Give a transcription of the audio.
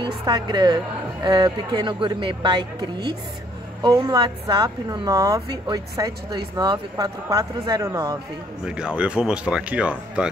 Instagram, Pequeno Gourmet by Cris, ou no WhatsApp no 987294409. Legal, eu vou mostrar aqui, ó, tá.